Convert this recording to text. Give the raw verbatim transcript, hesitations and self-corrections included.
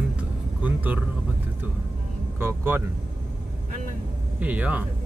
Guntur apa itu tuh? Kokon. Mana? Iya.